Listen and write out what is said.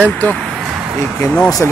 Y que no se le